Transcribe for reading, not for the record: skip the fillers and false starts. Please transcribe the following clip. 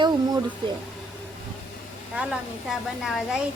કેવું મૂડ છે? ચાલો, અમે ચા બનાવવા જઈએ.